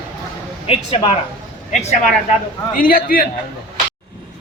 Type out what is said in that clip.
112, 112 दादो. तीन घ्या, तीन.